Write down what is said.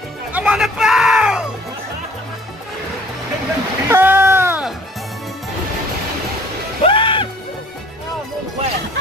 I'm on the boat! Ah! Oh, I'm all wet.